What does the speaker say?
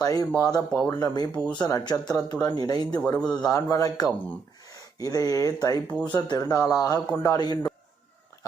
தை மாத பௌர்ணமி பூச நட்சத்திரத்துடன் இணைந்து வருவதுதான் வழக்கம். இதையே தைப்பூச திருநாளாக கொண்டாடுகின்றோம்.